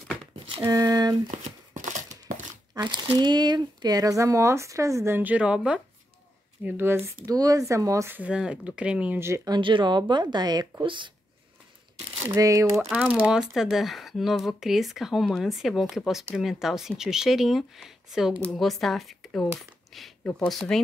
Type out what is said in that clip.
Aqui vieram as amostras da Andiroba. E duas amostras do creminho de Andiroba, da Ecos. Veio a amostra da Novo Crisca Romance. É bom que eu posso experimentar, eu sentir o cheirinho. Se eu gostar, eu posso vender.